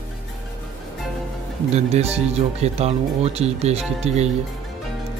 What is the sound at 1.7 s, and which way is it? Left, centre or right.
Speech, right.